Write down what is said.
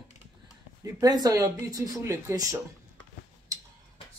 Depends on your beautiful location.